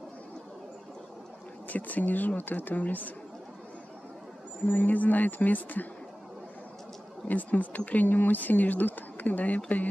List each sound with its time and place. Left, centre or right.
1.7 s speech: left
4.6 s speech: left
7.2 s speech: left